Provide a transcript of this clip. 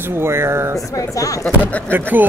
Where This is where it's at. The cool.